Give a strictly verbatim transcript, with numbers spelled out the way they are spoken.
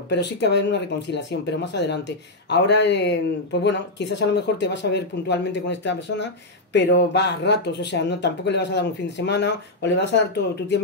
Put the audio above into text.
Pero sí que va a haber una reconciliación, pero más adelante. Ahora, eh, pues bueno, quizás a lo mejor te vas a ver puntualmente con esta persona, pero va a ratos, o sea, no, tampoco le vas a dar un fin de semana o le vas a dar todo tu tiempo.